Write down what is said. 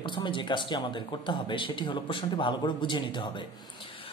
প্রথমে যে কাজটি আমাদের করতে হবে সেটি হলো প্রশ্নটি ভালো করে বুঝে নিতে হবে।